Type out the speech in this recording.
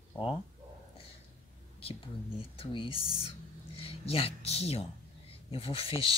Ó, que bonito isso. E aqui, ó, eu vou fechar.